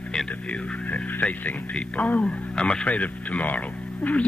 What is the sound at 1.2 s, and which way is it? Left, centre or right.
Speech, left.